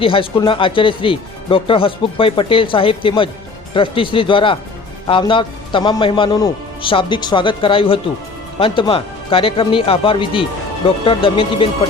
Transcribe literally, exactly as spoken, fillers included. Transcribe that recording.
હાઈસ્કૂલના Acharya Shri doctor Hasmukhbhai Patel સાહેબ તેમજ ટ્રસ્ટીશ્રી દ્વારા આવનાર તમામ મહેમાનોનું શાબ્દિક સ્વાગત કરાયું હતું. અંતમાં કાર્યક્રમની આભાર વિધિ ડૉક્ટર દમયંતીબેન પટેલ.